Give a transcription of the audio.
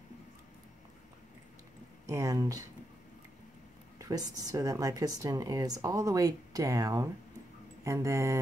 And twist so that my piston is all the way down, and then